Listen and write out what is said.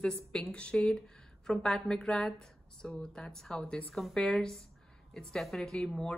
This pink shade from Pat McGrath. So that's how this compares. It's definitely more